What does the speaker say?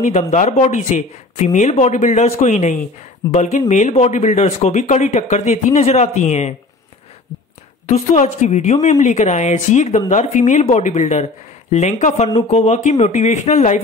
दमदार बॉडी से female body builders को ही नहीं बल्कि male body builders को भी कड़ी टक्कर देती नजर आती हैं। दोस्तों, आज की वीडियो में हम लेकर आए हैं ऐसी एक दमदार female body builder Lenka Furnukova की मोटिवेशनल लाइफ।